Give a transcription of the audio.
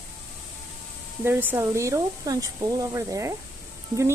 There's a little plunge pool over there. You need